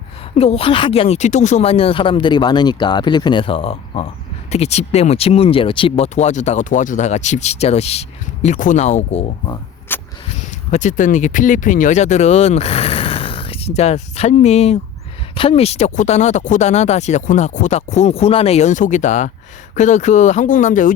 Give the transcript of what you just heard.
그러니까 워낙 양이 뒤통수 맞는 사람들이 많으니까 필리핀에서. 특히 집 때문에, 집 문제로 집 뭐 도와주다가 도와주다가 집 진짜로 잃고 나오고. 어쨌든 이게 필리핀 여자들은 진짜 삶이 진짜 고단하다, 고단하다, 진짜 고난의 연속이다. 그래서 그 한국 남자.